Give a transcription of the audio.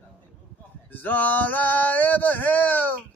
is all I ever have.